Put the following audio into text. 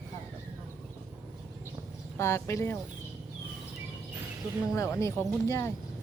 ค่ะ ตากไปแล้ว ชุดหนึ่งแล้ว อันนี้ของคุณยาย